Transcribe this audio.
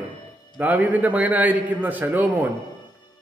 ദാവീദിന്റെ മകനായിരിക്കുന്ന ശലോമോൻ.